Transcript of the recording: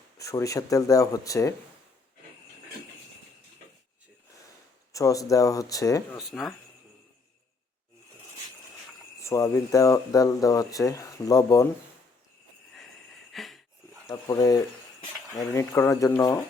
সরিষার তেল দেওয়া হচ্ছে, সস দেওয়া হচ্ছে, সস না, সয়াবিন তেল দেওয়া হচ্ছে, লবণ, তারপরে ম্যারিনেট করার জন্য।